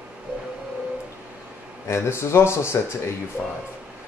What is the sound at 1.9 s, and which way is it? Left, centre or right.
Speech, left.